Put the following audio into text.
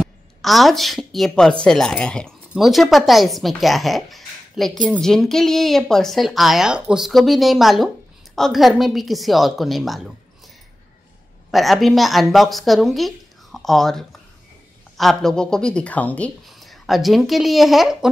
आज ये पार्सल आया है, मुझे पता है इसमें क्या है, लेकिन जिनके लिए ये पार्सल आया उसको भी नहीं मालूम और घर में भी किसी और को नहीं मालूम। पर अभी मैं अनबॉक्स करूंगी और आप लोगों को भी दिखाऊंगी और जिनके लिए है।